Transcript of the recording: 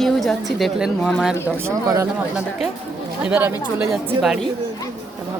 যাচ্ছি, দেখলেন মহামায়ার দর্শন করালাম আপনাদেরকে। এবার আমি চলে যাচ্ছি বাড়ি।